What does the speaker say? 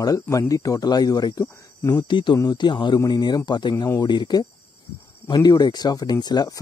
Model வண்டி டோட்டலாக இது வரைக்கும் 196 மணி நேரம் பார்த்தீங்கன்னா ஓடி இருக்கு. வண்டியோட எக்ஸ்ட்ரா ஃபிட்டிங்ஸில்.